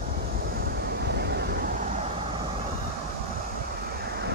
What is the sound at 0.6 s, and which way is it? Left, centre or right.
Vehicle, right.